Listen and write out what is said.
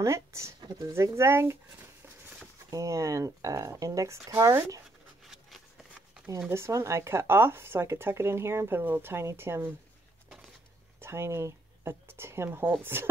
It with a zigzag and index card. And this one I cut off so I could tuck it in here and put a little tiny Tim Holtz.